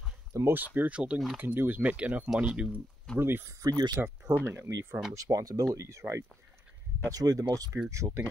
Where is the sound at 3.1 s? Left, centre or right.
Right.